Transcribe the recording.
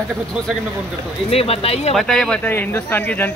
देखो, 2 सेकंड में फोन करता हूँ। नहीं, बताइए। बताइए बताइए, हिंदुस्तान की जनता।